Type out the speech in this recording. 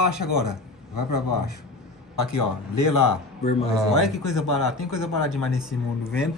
Baixo agora. Vai pra baixo. Aqui, ó. Lê lá. Ver mais. Olha que coisa barata. Tem coisa barata demais nesse mundo, vendo?